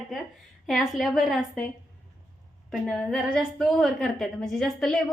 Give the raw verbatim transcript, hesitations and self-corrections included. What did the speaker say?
हे असल्या बरं असतंय, पण जरा जास्त ओव्हर करतात, म्हणजे जास्त लय.